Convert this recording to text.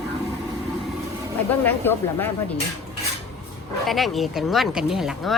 ไปเบิ่งหนังจบละมาพอดี แต่นางเอกกันงอนกันอยู่หั่นล่ะงอ